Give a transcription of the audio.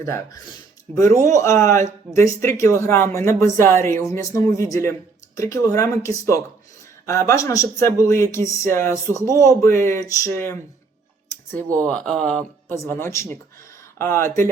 Беру десь 3 кілограми на базарі в м'ясному відділі, 3 кілограми кісток. Бажано, щоб це були якісь суглоби чи це його позвоночник.